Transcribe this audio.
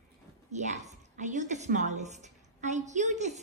Yes. Are you the smallest? Are you the